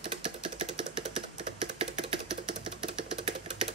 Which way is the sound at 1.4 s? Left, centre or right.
Right.